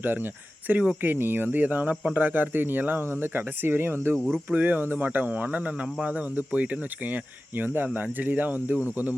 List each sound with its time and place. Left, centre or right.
0.0 s speech: right
4.4 s speech: right